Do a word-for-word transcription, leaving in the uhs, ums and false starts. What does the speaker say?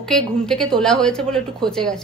ওকে ঘুম থেকে তোলা হয়েছে বলে একটু খচে গেছে।